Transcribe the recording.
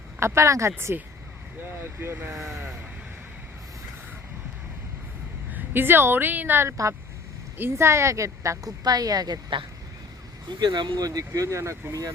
아빠랑 같이. 야, 규현아. 이제 어린이날 밥 인사해야겠다. 굿바이 해야겠다. 두 개 남은 건 이제 규현이 하나, 규민이 하나.